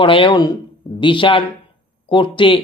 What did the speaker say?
পরায়ণ বিচার করতে।